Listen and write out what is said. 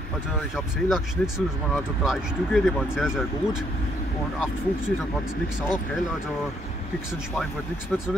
Also ich habe Seelachsschnitzel, das waren also 3 Stücke, die waren sehr, sehr gut. Und 8,50, da kostet nichts auch, gell? Also kriegst du in Schweinfurt nichts mehr zu.